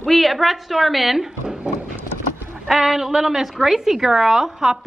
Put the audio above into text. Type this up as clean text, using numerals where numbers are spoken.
We brought Storm in, and little Miss Gracie girl hopped